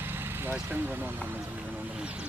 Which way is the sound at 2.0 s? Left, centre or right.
Centre.